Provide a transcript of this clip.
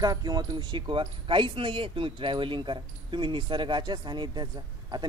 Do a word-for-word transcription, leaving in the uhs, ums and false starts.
किंवा तुम्ही शिकवा. काहीच नाही आहे, तुम्ही ट्रॅव्हलिंग करा, तुम्ही निसर्गाच्या सानिध्यात जा. आता.